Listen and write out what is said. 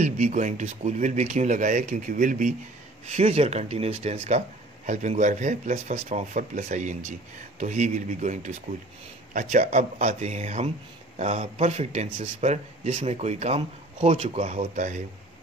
Be going to school. Will be क्यों लगाया? क्योंकि will be future continuous tense का हेल्पिंग वर्ब है, plus first form verb plus ING, तो he will be going to school. अच्छा, अब आते हैं हम परफेक्ट टेंसेस पर, जिसमें कोई काम हो चुका होता है।